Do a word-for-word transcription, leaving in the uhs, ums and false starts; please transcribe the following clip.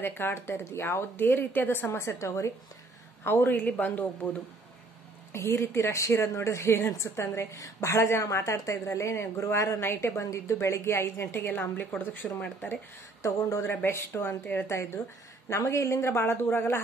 ಕಾಡ್ತಾ ಇರೋದು ಯಾವುದೇ ರೀತಿಯಾದ ಸಮಸ್ಯೆ ತಗೋರಿ, ಅವರು ಇಲ್ಲಿ ಬಂದು ಹೋಗ್ಬೋದು. ಈ ರೀತಿ ರಶ್ ಇರೋದು ನೋಡಿದ್ರೆ ಏನು ಅನ್ಸುತ್ತೆ ಅಂದರೆ, ಬಹಳ ಜನ ಮಾತಾಡ್ತಾ ಇದ್ರಲ್ಲೇ, ಗುರುವಾರ ನೈಟೇ ಬಂದಿದ್ದು ಬೆಳಗ್ಗೆ ಐದು ಗಂಟೆಗೆಲ್ಲ ಅಂಬ್ಲಿ ಕೊಡೋದಕ್ಕೆ ಶುರು ಮಾಡ್ತಾರೆ, ತೊಗೊಂಡೋದ್ರೆ ಬೆಸ್ಟು ಅಂತ ಹೇಳ್ತಾ ಇದ್ರು. ನಮಗೆ ಇಲ್ಲಿಂದ ಭಾಳ ದೂರ ಆಗಲ್ಲ.